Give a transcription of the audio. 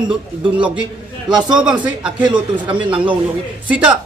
dunlokji. Laso abangsi akhelo atum sitame nanglonglokji. Sita.